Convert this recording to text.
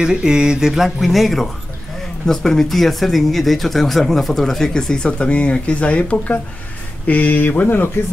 De blanco y negro. Nos permitía hacer, de hecho tenemos alguna fotografía que se hizo también en aquella época. Bueno, en lo que es